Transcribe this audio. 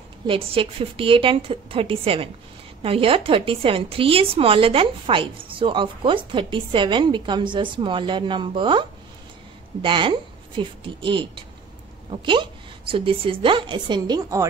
Let's check 58 and 37. Now here 37, 3 is smaller than 5. So of course 37 becomes a smaller number than 58. Okay, so this is the ascending order.